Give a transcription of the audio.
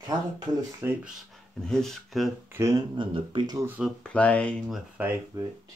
Caterpillar sleeps in his cocoon and the beetles are playing their favourite.